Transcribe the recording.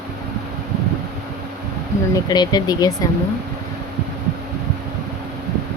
ఇక్కడైతే దిగేసాము.